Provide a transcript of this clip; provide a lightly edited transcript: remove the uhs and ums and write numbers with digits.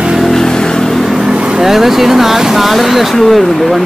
ഏകദേശം ഇതിന് 4.5 ലക്ഷം രൂപ വരുന്നുണ്ട്. വണ്ടി.